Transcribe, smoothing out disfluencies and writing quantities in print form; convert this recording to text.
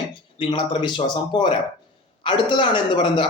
നിങ്ങളത്ര വിശ്വാസം പോരാ. അടുത്തതാണ് എന്ത് പറയുന്നത്?